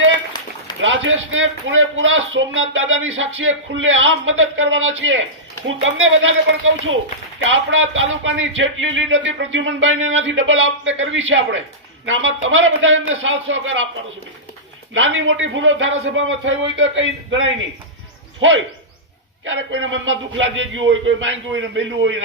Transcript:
રાજેશને પૂરેપૂરા સોમનાથ દાદાની સાક્ષીએ ખુલ્લે આમ મદદ કરવાના છીએ. હું તમને બધાને પણ કહું છું કે આપણા તાલુકાની જેટલી લીડ હતી પ્રદ્યુમનભાઈને, એનાથી ડબલ આપને કરવી છે આપણે. ને આમાં તમારે બધા એમને સાથ સહકાર આપવાનો છે. નાની મોટી ભૂલો ધારાસભામાં થઈ હોય તો કઈ ગણાય નહીં હોય. ક્યારેક કોઈના મનમાં દુઃખ લાગી ગયું હોય, કોઈ માંગ્યું હોય ને મેલું હોય.